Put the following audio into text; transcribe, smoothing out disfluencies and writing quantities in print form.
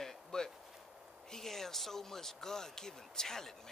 But he has so much God-given talent, man.